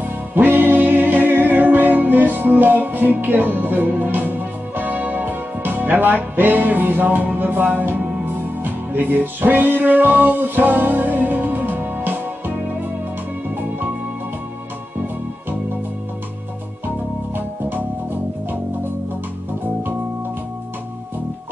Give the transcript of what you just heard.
We're in this love together, and like berries on the vine, they get sweeter all the time.